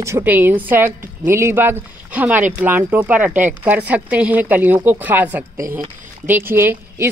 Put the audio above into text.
छोटे insect, mealybug हमारे प्लांटों पर अटैक कर सकते हैं, कलियों को खा सकते हैं। देखिए, इस